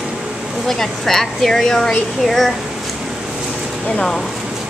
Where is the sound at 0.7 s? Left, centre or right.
Centre.